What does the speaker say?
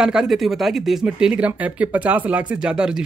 जानकारी देते हुए बताया कि देश में टेलीग्राम ऐप के 50 लाख से ज्यादा।